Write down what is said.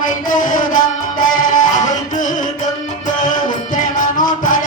அமைத்து தந்த உத்தமனோ.